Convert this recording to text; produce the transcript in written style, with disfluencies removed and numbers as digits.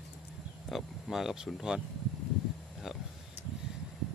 ครับมากับสุนทร นะครับ